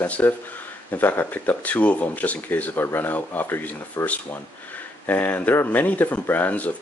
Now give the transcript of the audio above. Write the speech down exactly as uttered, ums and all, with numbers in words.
Expensive. In fact, I picked up two of them just in case if I run out after using the first one. And there are many different brands of